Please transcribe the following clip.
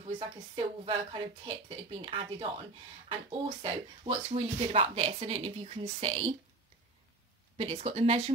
Was like a silver kind of tip that had been added on. And also what's really good about this, I don't know if you can see, but it's got the measurement.